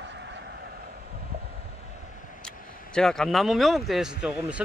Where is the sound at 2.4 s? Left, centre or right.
Centre.